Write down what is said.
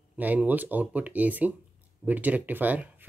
9 volts output AC, bridge rectifier.